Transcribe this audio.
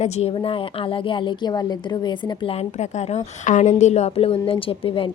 జీవన అలాగే అలేఖ్య వాళ్ళిద్దరూ వేసిన ప్లాన్ ప్రకారం ఆనంది లోపల ఉందని చెప్పి.